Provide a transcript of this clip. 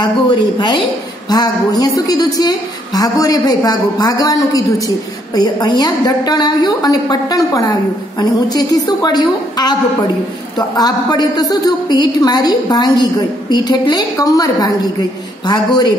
ભાગો રે ભાઈ ભાગો. અહીંયા શું કીધું છે? ભાગો રે ભાઈ ભાગો, ભાગવાનું કીધું છે. અહીંયા દટ્ટણ આવ્યું અને પટ્ટણ પણ આવ્યું અને ઊંચેથી શું પડ્યું? આભ પડ્યું. તો આભ પડ્યું તો શું થયું? પીઠ મારી ભાંગી ગઈ. પીઠ એટલે કમર ભાંગી ગઈ. ભાગો રે.